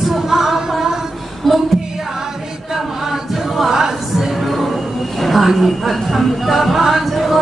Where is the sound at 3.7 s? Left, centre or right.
Centre.